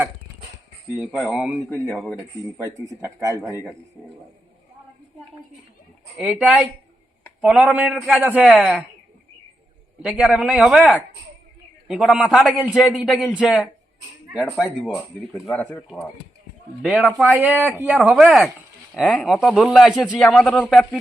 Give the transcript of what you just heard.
3 পাই অমনি করলে হবে না, 3 পাই তুই সে টাটকাই ভাঙে গেছিস। এইটাই 15 মিনিটের কাজ আছে। এটা কি আর এমনি হবে? এই গোটা মাথাটা গেলছে, এদিকটা গেলছে। 1.5 পাই দিব, যদি খুঁজবার আছে কর। 1.5 পায়ে কি আর হবে? হ্যাঁ, অত ধরলে এসেছি, আমাদের পেট।